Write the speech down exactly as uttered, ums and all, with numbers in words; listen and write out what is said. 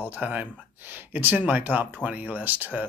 All time. It's in my top twenty list, uh,